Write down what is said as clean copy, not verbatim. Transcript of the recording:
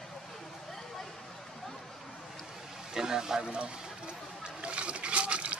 ចេះណាបាយម្ដង។